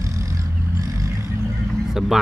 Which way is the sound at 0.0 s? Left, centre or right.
Right.